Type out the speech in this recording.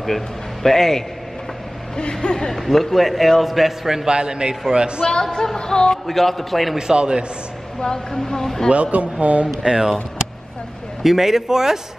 Good. But hey, look what Elle's best friend Violet made for us. Welcome home. We got off the plane and we saw this. Welcome home, Elle. Welcome home, Elle. So cute. You made it for us?